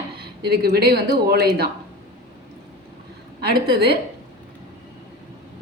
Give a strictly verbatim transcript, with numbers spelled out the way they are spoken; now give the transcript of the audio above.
இதுக்கு விடை வந்து ஓலை தான். அடுத்தது.